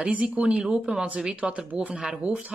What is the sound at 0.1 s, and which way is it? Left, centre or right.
Speech, right.